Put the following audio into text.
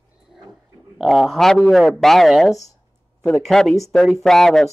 Javier Baez for the Cubbies, 35 of